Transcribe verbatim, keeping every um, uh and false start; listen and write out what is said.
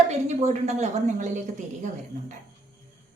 പിരിഞ്ഞു പോയിട്ടുണ്ടെങ്കിൽ അവർ നിങ്ങളിലേക്ക് തിരികെ വരുന്നുണ്ട്.